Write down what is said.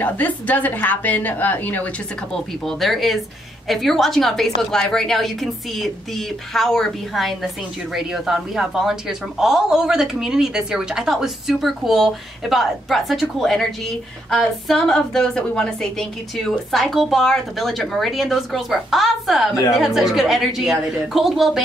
This doesn't happen, you know, with just a couple of people. There is, if you're watching on Facebook Live right now, you can see the power behind the St. Jude Radiothon. We have volunteers from all over the community this year, which I thought was super cool. It brought such a cool energy. Some of those that we want to say thank you to, Cycle Bar at the Village at Meridian. Those girls were awesome. Yeah, they had such good energy. Yeah, they did. Coldwell